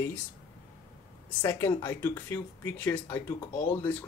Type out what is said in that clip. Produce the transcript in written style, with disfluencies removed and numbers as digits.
Second, I took few pictures. I took all the